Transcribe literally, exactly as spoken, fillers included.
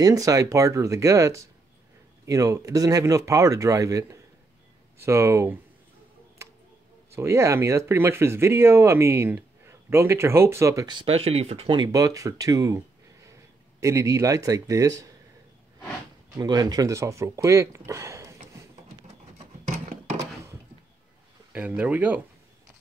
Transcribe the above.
Inside part or the guts, you know, it doesn't have enough power to drive it. So, so yeah, I mean, that's pretty much for this video. I mean, don't get your hopes up, especially for twenty bucks for two L E D lights like this. I'm gonna go ahead and turn this off real quick. And there we go.